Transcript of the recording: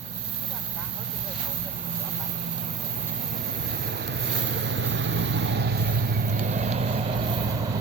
ที่บ้านกลางเขาจึงได้เขากันหัวไป